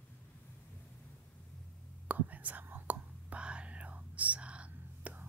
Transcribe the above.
Comenzamos con palo santo.